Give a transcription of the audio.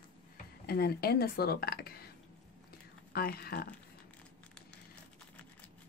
And then in this little bag, I have